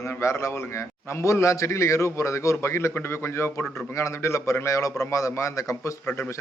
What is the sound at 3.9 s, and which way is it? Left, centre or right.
A man's voice, left.